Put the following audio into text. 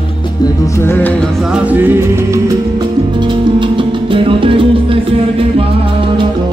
Que tú seas así, que no te guste ser llevada.